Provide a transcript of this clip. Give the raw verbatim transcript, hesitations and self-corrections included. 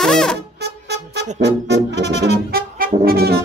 (no speech)